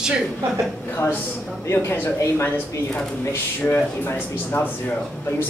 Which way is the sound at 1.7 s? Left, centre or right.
Left.